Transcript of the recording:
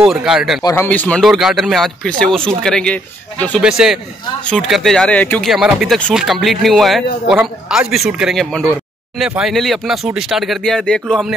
Garden, और हम इस मंडोर गार्डन में आज फिर से वो शूट करेंगे जो सुबह से शूट करते जा रहे हैं, क्योंकि हमारा अभी तक शूट कंप्लीट नहीं हुआ है और हम आज भी शूट करेंगे मंडोर। हमने फाइनली अपना शूट स्टार्ट कर दिया है। देख लो हमने।